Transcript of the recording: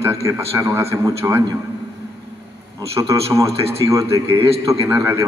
Que pasaron hace muchos años. Nosotros somos testigos de que esto que narra el